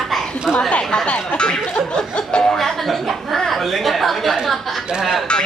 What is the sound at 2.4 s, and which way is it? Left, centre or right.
Chuckle, centre.